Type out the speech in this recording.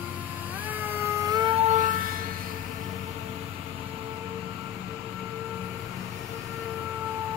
(no speech)